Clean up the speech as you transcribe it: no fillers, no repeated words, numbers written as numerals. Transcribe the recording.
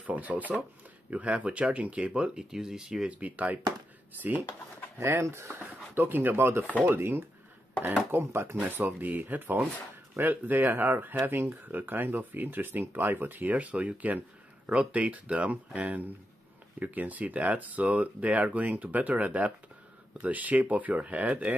Headphones also. You have a charging cable. It uses USB Type-C. And talking about the folding and compactness of the headphones, well, they are having a kind of interesting pivot here, so you can rotate them and you can see that. So they are going to better adapt the shape of your head.